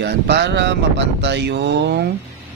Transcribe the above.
Yan, para mapantay yung